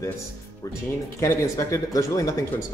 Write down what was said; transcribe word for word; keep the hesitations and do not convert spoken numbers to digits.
This routine. Can it be inspected? There's really nothing to inspect.